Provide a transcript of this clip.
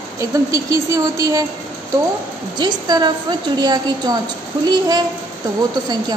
एकदम तीखी सी होती है। तो जिस तरफ चिड़िया की चोंच खुली है तो वो तो संख्या।